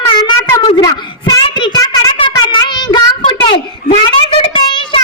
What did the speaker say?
मानाचा मुजरा. सह्याद्रीच्या कडाकपांनाही घाम फुटेल, झाडे झुडपेही.